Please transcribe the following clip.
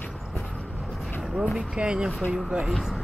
Nairobi, Kenya for you guys.